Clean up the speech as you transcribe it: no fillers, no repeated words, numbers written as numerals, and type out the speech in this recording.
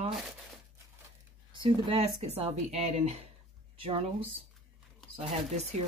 To the baskets, I'll be adding journals. So I have this here.